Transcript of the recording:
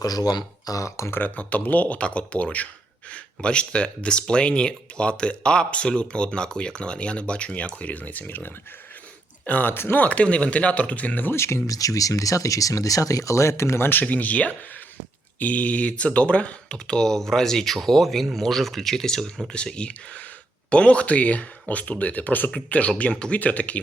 Покажу вам конкретно табло, отак от поруч. Бачите, дисплейні плати абсолютно однакові, як на мене. Я не бачу ніякої різниці між ними. От, ну, активний вентилятор, тут він невеличкий, чи 80-й, чи 70-й, але тим не менше він є. І це добре. Тобто, в разі чого він може включитися, увімкнутися і помогти остудити. Просто тут теж об'єм повітря такий.